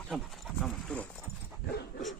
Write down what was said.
Tamam. Tamam dur oğlum. Dur.